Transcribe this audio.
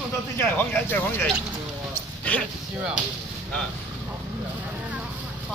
这只黄鱼，这黄鱼。啊。